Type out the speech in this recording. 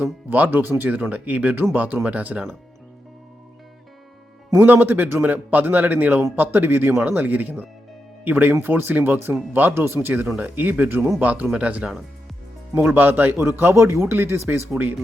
വാർഡ്രോബ്സും ചെയ്തിട്ടുണ്ട്. ഈ bedroom bathroom attached ആണ്. മൂന്നാമത്തെ ബെഡ്റൂമിന് 14 അടി നീളവും 10 അടി വീതിയുമാണ് നൽകിയിരിക്കുന്നത്. ഇവിടെയും ഫോൾ സീലിംഗ് വർക്ക്സും വാർഡ്രോബ്സും ചെയ്തിട്ടുണ്ട്. ഈ ബെഡ്റൂമും ബാത്റൂം അറ്റാച്ച്ഡ് ആണ്. മുകൾ ഭാഗത്തായി ഒരു covered utility space കൂടി.